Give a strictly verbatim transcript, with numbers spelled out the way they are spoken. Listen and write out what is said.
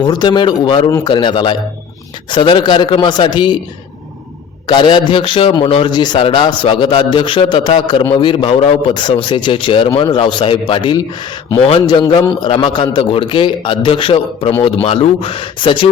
मुहूर्तमेढ उभारून करण्यात आलाय. सदर कार्यक्रमासाठी कार्याध्यक्ष मनोहरजी सारडा, स्वागताध्यक्ष तथा कर्मवीर भाऊराव पतसंस्थेचे चेअरमन रावसाहेब पाटील, मोहन जंगम, रमाकांत घोडके, अध्यक्ष प्रमोद मालू, सचिव.